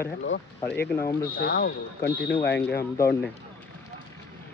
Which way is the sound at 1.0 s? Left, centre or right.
Centre.